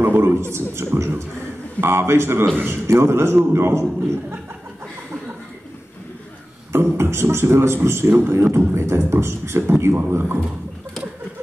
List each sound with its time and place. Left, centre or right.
0.0 s a sound: right
0.4 s a man's voice: right
2.9 s a man's voice: right
6.7 s a man's voice: right